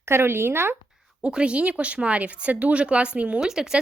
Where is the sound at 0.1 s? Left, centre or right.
Right.